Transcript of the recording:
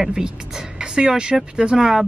Vikt. Så jag köpte såna här.